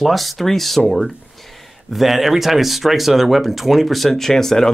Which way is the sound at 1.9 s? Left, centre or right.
Centre.